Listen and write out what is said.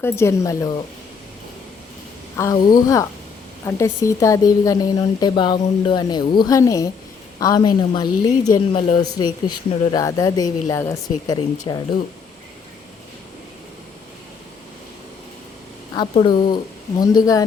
జన్మలో ఆ ఊహ అంటే సీతాదేవిగా నేనుంటే బాగుండు అనే ఊహనే ఆమెను మళ్ళీ జన్మలో శ్రీకృష్ణుడు రాధాదేవిలాగా స్వీకరించాడు. అప్పుడు ముందుగా.